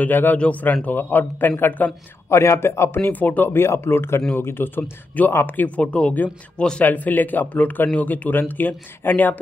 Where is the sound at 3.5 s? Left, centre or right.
Left.